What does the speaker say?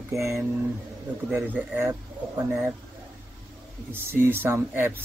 You can look, there is an app, open app. You see some apps.